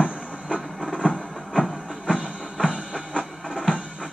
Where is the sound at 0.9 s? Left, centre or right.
Left.